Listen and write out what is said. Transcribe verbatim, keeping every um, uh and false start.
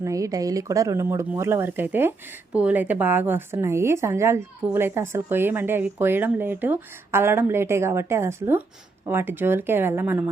Daily కూడా రెండు మూడు మూరల వరకు అయితే పువ్వులు అయితే బాగా వస్తున్నాయి. సంజాల పువ్వులు అయితే అసలు కొయ్యమండి, అవి కొయ్యడం లేటు, అల్లడం లేటే కాబట్టి అసలు వాటి జోలికే వెళ్ళమన్నమాట.